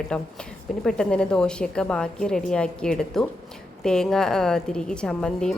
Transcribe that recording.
കേട്ടോ. പിന്നെ പെട്ടെന്ന് തന്നെ ദോശയൊക്കെ ബാക്കി റെഡിയാക്കി എടുത്തു. തേങ്ങ തിരികെ ചമ്മന്തിയും.